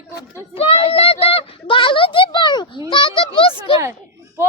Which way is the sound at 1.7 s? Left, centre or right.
Left.